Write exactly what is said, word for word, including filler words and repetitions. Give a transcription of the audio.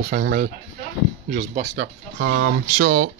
Thing may just bust up. Um, so.